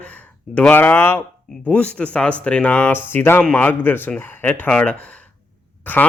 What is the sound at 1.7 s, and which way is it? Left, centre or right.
Speech, left.